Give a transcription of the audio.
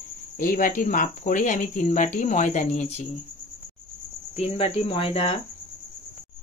এই বাটির মাপ করেই আমি 3 বাটি ময়দা নিয়েছি। 3 বাটি ময়দা।